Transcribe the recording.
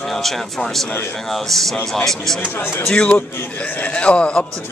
Chanting for us and everything. That was awesome to see. Do you look up to